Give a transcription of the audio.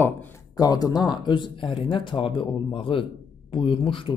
Qadına öz ərinə tabe olmağı buyurmuşdur.